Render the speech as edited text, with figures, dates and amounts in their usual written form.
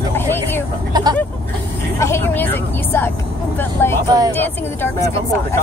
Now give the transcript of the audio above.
I hate you. I hate your music. You suck. But like, Dancing in the Dark was a good song.